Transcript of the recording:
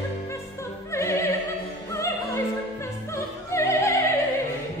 Confess the flame, her eyes confess the flame.